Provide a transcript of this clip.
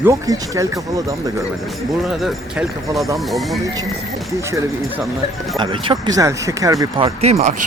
Yok, hiç kel kafalı adam da görmedim. Burada kel kafalı adam olmadığı için şöyle bir insanlar. Abi çok güzel şeker bir park değil mi? Akşam.